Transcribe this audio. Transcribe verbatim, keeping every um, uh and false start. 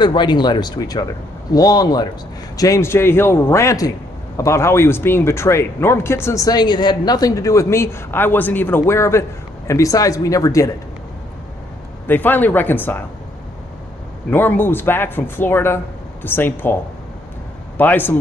Writing letters to each other, long letters. James J. Hill ranting about how he was being betrayed. Norm Kittson saying it had nothing to do with me, I wasn't even aware of it, and besides, we never did it. They finally reconcile. Norm moves back from Florida to Saint Paul, buys some